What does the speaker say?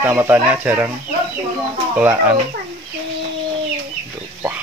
Kecamatannya jarang Lelaan. Wah.